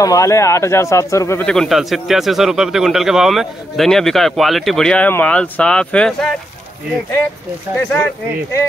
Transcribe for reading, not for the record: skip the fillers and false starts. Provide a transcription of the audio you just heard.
माल है 8,700 रुपये प्रति क्विंटल, 8700 रुपये प्रति क्विंटल के भाव में धनिया बिका है। क्वालिटी बढ़िया है, माल साफ है।